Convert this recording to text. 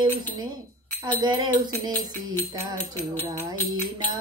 उसने सीता चुराई ना।